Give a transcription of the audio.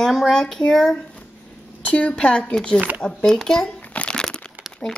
Ham rack here, 2 packages of bacon. I think